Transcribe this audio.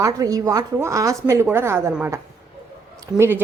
ఈ వాటర్ ఆ స్మెల్ కూడా రాదనమాట. మీరు.